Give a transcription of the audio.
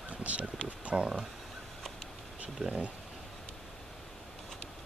Consecutive par today.